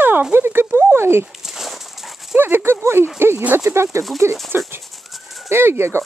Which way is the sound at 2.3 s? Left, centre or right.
Right.